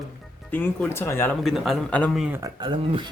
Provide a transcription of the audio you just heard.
Tingin ko ulit sa kanya, alam mo.